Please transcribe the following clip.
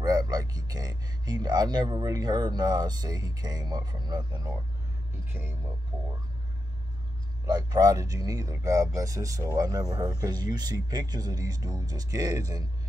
Rap like he came. I never really heard Nas say he came up from nothing or he came up poor. Like Prodigy neither. God bless his soul. I never heard, because you see pictures of these dudes as kids and